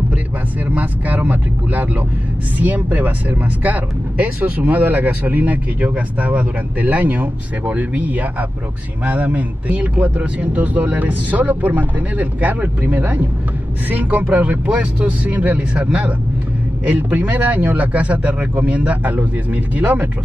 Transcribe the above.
Siempre va a ser más caro matricularlo, siempre va a ser más caro. Eso sumado a la gasolina que yo gastaba durante el año, se volvía aproximadamente $1,400 solo por mantener el carro el primer año, sin comprar repuestos, sin realizar nada. El primer año la casa te recomienda a los 10,000 kilómetros.